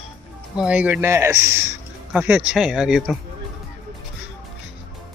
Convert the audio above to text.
My goodness, काफ़ी अच्छा है यार ये तो।